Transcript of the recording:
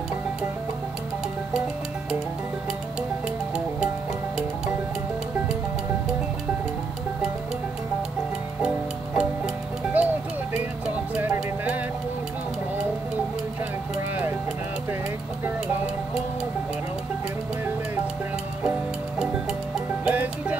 Going to a dance on Saturday night, gonna come home, the moon shines bright, and I'll take my girl on home. Why don't you get away, Lazy John? Lazy John.